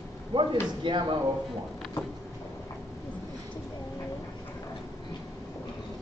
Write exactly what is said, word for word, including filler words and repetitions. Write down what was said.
What is gamma of one?